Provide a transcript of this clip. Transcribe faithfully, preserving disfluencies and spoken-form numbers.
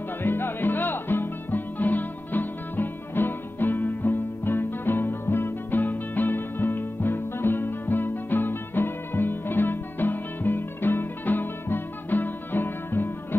Venga, venga.